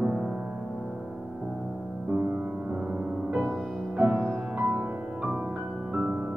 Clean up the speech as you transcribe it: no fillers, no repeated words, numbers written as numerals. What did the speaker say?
(no speech)